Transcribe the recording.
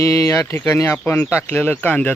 या ठिकाणी आपण टाकलेलं कांद्या.